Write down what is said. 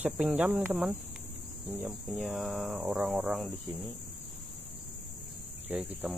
Saya pinjam nih teman, pinjam punya orang-orang di sini. Jadi kita